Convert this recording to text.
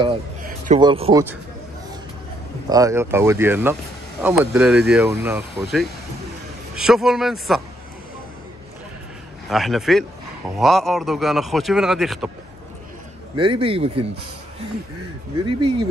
شوفوا الخوت، ها هي القهوة ديالنا، هما الدراري ديالنا اخوتي. شوفوا المنصة، ها حنا فين، وها أردوغان اخوتي فين غادي يخطب. ناري بي ما كنتش، ناري بي.